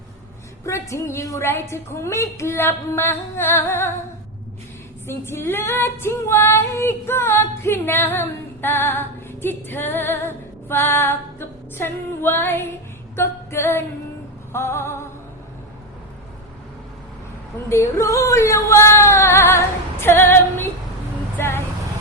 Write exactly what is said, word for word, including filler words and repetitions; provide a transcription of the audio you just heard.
เพราะถึงอย่างไรเธอคงไม่กลับมา สิ่งที่เหลือทิ้งไว้ก็คือน้ำตา ที่เธอฝากกับฉันไว้ก็เกินพอ คงได้รู้แล้วว่า เธอไม่จริงใจ